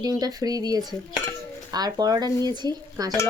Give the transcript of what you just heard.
ডিমটা ফ্রি দিয়েছে। আর পরোটা নিয়েছি, কাঁচা।